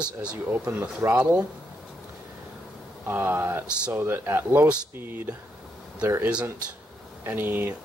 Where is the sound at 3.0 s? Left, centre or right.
Right.